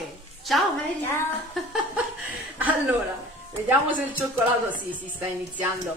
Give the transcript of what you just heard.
Ciao Mary! Ciao! Allora, vediamo se il cioccolato si sta iniziando.